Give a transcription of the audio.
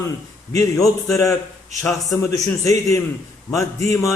Bir yol tutarak şahsımı düşünseydim, maddi.